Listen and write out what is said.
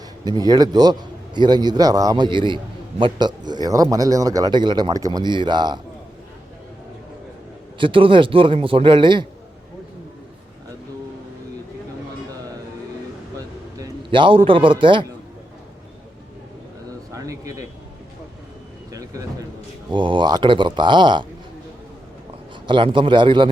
ನಿಮಗೆ ಹೇಳಿದ್ದು ಇರಂಗಿದ್ರೆ ಆರಾಮಾಗಿರಿ. ಮಟ್ ಏನಾರ ಮನೇಲಿ ಏನಾರ ಗಲಾಟೆ ಗಿಲಾಟೆ ಮಾಡ್ಕೊಂಬಂದಿದ್ದೀರಾ? ಚಿತ್ರದುರ್ಗ ಎಷ್ಟು ದೂರ ನಿಮ್ಮ ಸೊಂಡೆಹಳ್ಳಿ? ಅದು ಹೆಚ್ಚು ಕಮ್ಮಿ ಒಂದು 28. ಯಾವ ರೂಟಲ್ಲಿ ಬರುತ್ತೆ? ಅದು ಸಾಣಿಕೆರೆ, ಚಳ್ಳಕೆರೆ ಸೈಡ್ ಬರುತ್ತೆ. ಓಹೋ, ಆ ಕಡೆ ಬರುತ್ತಾ? ಅಲ್ಲಿ ಅಣ್ಣ ತಮ್ಮರು ಯಾರು ಇಲ್ಲ?